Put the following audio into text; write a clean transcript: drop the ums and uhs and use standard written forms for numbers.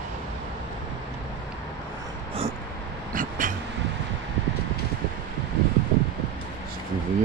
Spróbuję.